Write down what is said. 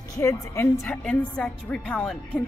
Kids insect repellent.